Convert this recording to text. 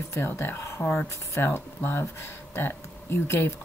Feel that heartfelt love that you gave.